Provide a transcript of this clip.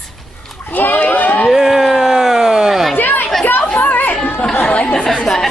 Yeah! Do it! Go for it! I like the suspense.